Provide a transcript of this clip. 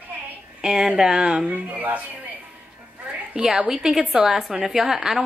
And yeah, we think it's the last one. If y'all have, I don't